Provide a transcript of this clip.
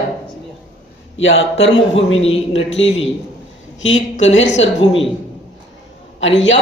या कर्मभूमीनी नटलेली ही कन्हेरसर भूमी आणि या.